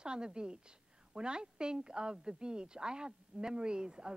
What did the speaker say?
On the beach. When I think of the beach, I have memories of